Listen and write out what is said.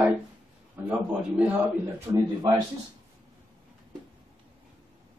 On your board, you may have electronic devices.